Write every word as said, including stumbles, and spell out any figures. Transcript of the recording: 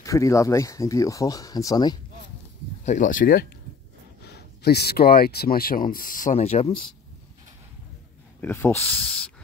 Pretty lovely and beautiful and sunny. Hope you like this video. Please subscribe to my channel on Sunny Jevons. May the force.